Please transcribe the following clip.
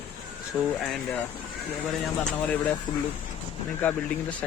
So and ഇതേപോലെ ഞാൻ പറഞ്ഞ പോലെ ഇവിടെ ഫുള്ള് നിങ്ങൾക്ക് ആ ബിൽഡിങ്ങിന്റെ.